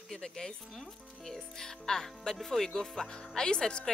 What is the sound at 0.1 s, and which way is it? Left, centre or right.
Speech, centre.